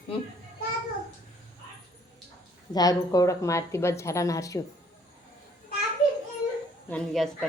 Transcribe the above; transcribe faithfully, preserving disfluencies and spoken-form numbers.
हं? झाडू कवडक मारती, बस झाला ना हर्षू. आणि गॅस.